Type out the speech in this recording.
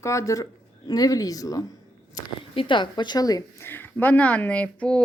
Кадр не влізло. І так, почали. Банани по